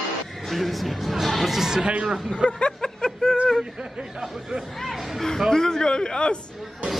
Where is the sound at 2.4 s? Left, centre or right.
Left.